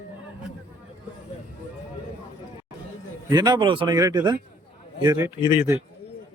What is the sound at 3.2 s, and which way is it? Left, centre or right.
A man's voice, centre.